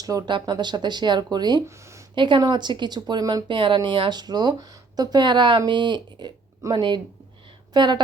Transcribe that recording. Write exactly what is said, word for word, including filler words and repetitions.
ওটা আপনাদের সাথে শেয়ার করি। এখানে হচ্ছে কিছু পরিমাণ পেয়ারা নিয়ে আসলো। তো পেয়ারা আমি মানে পেয়ারাটা।